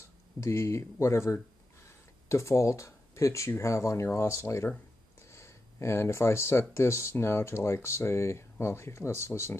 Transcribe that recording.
the whatever default pitch you have on your oscillator. And if I set this now to, like, say, well, here, let's listen.